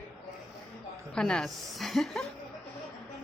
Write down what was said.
फणस.